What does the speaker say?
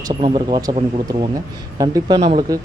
WhatsApp நம்பருக்கு WhatsApp பண்ணி கொடுத்துருவோங்க. கண்டிப்பாக நம்மளுக்கு.